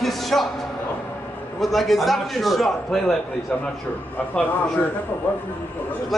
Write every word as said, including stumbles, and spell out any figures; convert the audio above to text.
His shot. It was like I'm not sure. exactly his shot. Play that, please. I'm not sure. I thought for sure.